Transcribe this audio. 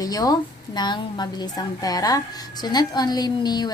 Ng mabilisang pera. So not only me.